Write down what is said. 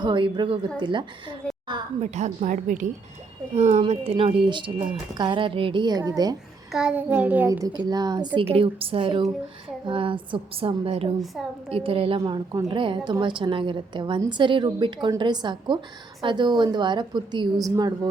ಇಬ್ರಿಗೂ ಗೊತ್ತಿಲ್ಲ. ಬಟ್ ಹಾಗೆ ಮಾಡಬೇಡಿ. ಮತ್ತು ನೋಡಿ, ಇಷ್ಟೆಲ್ಲ ಖಾರ ರೆಡಿಯಾಗಿದೆ. ಇದಕ್ಕೆಲ್ಲ ಸಿಗಡಿ ಉಪ್ಸಾರು, ಸೊಪ್ಪು ಸಾಂಬಾರು ಈ ಥರ ಎಲ್ಲ ಮಾಡಿಕೊಂಡ್ರೆ ತುಂಬ ಚೆನ್ನಾಗಿರುತ್ತೆ. ಒಂದು ಸರಿ ರುಬ್ಬಿಟ್ಕೊಂಡ್ರೆ ಸಾಕು, ಅದು ಒಂದು ವಾರ ಪೂರ್ತಿ ಯೂಸ್ ಮಾಡ್ಬೋದು.